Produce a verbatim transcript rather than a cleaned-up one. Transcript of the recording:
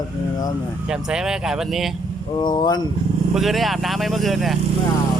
ไม่ร้อนเลย แจ่มใสไหมอากาศวันนี้ ร้อน เมื่อคืนได้อาบน้ำไหมเมื่อคืนเนี่ย ไม่เอา